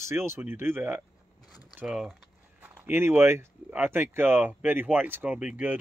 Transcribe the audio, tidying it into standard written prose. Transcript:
Seals when you do that. But anyway, I think Betty White's going to be good.